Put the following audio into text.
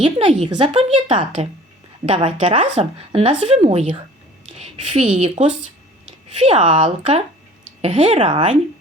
Потрібно їх запам'ятати. Давайте разом назвемо їх: фікус, фіалка, герань.